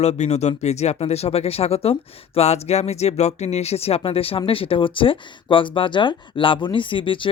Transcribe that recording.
বিনোদন পেজে আপনাদের সবাইকে স্বাগতম। তো আজকে আমি যে ব্লগটি নিয়ে এসেছি আপনাদের সামনে সেটা হচ্ছে কক্সবাজার লাবণী সি বিচের।